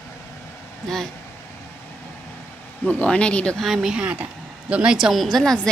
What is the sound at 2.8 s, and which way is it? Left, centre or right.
Speech, centre.